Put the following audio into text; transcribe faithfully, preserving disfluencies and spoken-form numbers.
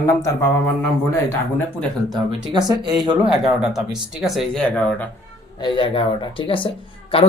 নাম, তার বাবা মার নাম বলে এটা আগুনে পুড়ে ফেলতে হবে, ঠিক আছে? এই হলো এগারোটা তাবিজ, ঠিক আছে? এই যে এগারোটা, এই যে এগারোটা, ঠিক আছে? কারো।